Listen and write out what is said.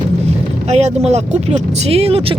А я думала, куплю цілу.